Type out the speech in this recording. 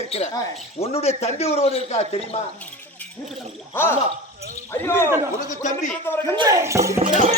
இருக்கிற உன்னுடைய தம்பி ஒருவர் இருக்கா தெரியுமா? ஆமா. ஐயோ, உனக்கு தம்பி.